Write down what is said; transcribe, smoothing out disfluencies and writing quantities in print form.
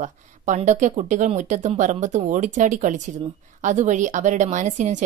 പണ്ടൊക്കെ കുട്ടികൾ മുറ്റത്തും പറമ്പത്തും ഓടിച്ചാടി കളിച്ചിരുന്നു. അതുവഴി അവരുടെ മനസ്സിനും.